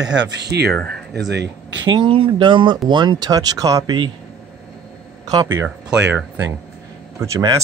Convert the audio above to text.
I have here is a Kingdom One Touch Copier player thing. Put your mask.